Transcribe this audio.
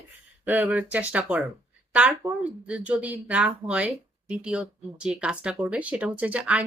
চেষ্টা করার। তারপর যদি না হয়, দ্বিতীয় যে কাজটা করবে সেটা হচ্ছে যে আইন।